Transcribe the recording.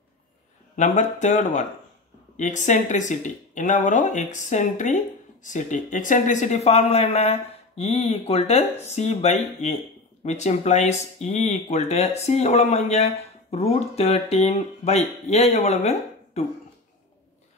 Number third one, eccentricity. என்ன வரும்? Eccentricity. Eccentricity formula என்ன? E equal to C by A, which implies E equal to C எவ்வளோமா இங்கே? Root 13 by A எவ்வளவு? 2.